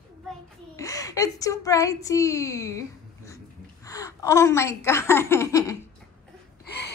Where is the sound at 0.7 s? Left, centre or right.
Centre.